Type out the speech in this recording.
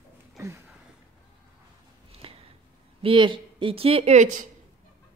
1, 2, 3.